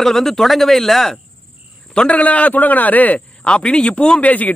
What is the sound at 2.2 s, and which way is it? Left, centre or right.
A man's voice, left.